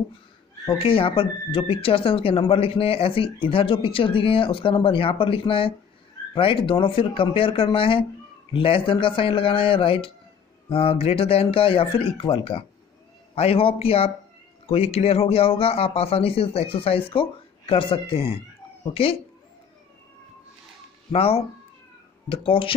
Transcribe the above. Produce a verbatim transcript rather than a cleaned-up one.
Okay, यहाँ पर जो पिक्चर्स हैं उसके नंबर लिखने हैं, ऐसी इधर जो पिक्चर्स दी गई हैं उसका नंबर यहाँ पर लिखना है, राइट। दोनों फिर कंपेयर करना है, लेस देन का साइन लगाना है, right, greater than का या फिर इक्वल का। I hope कि आपको ये क्लियर हो गया होगा, आप आसानी से इस एक्सरसाइज को कर सकते हैं। Okay, now the question.